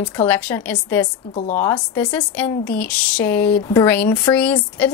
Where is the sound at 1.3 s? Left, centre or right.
Left.